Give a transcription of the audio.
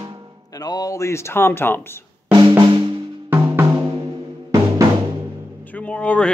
And all these tom-toms. Two more over here.